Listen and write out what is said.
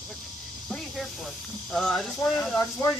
What are you here for? I just wanted.